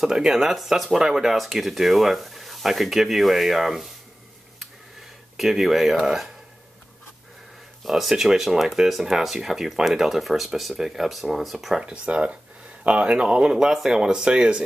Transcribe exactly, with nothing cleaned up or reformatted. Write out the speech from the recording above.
So again, that's that's what I would ask you to do. I, I could give you a um, give you a, uh, a situation like this and have you have you find a delta for a specific epsilon. So practice that. Uh, and all, the last thing I want to say is,